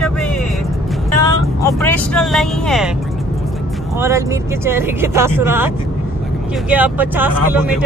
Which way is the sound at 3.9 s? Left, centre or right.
Centre.